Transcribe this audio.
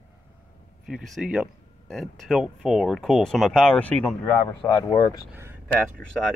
If you can see, yep, and tilt forward. Cool. So my power seat on the driver's side works. Passenger side.